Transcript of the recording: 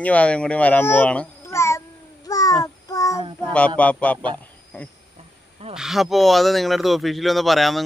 കുഞ്ഞു വാവയും കൂടി വരാൻ പോവാണ്. പാ. അപ്പോൾ അത് നിങ്ങളുടെ അടുത്ത് ഒഫീഷ്യലി ഒന്ന് പറയാമെന്നും.